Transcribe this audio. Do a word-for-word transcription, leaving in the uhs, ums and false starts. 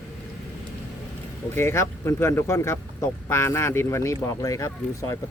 โอเคครับ เพื่อนๆทุกคนครับ ตกปลาหน้าดินวันนี้บอกเลยครับ อยู่ซอยประ